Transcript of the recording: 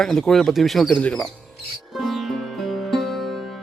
இந்த கோயிலை பற்றி விஷயங்கள் தெரிஞ்சுக்கலாம்.